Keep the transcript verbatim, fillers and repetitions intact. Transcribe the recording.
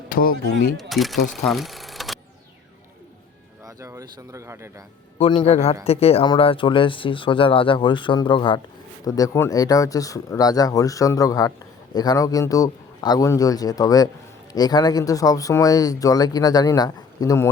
তীর্থভূমি, তীর্থস্থান। রাজা হরিশ্চন্দ্র ঘাট এটা। মণিকর্ণিকা ঘাট থেকে আমরা চলে এসেছি সোজা রাজা হরিশ্চন্দ্র ঘাট। তো দেখুন, এটা হচ্ছে রাজা হরিশ্চন্দ্র ঘাট। এখানেও কিন্তু আগুন জ্বলছে, তবে এখানে কিন্তু সব সময় জ্বলে কিনা জানি না, কিন্তু।